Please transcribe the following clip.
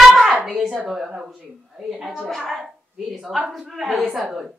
Dhegeysaa dooy, anaa kuu sheegin. Adiga xaajiga fiiri sabab. Dhegeysaa dooy.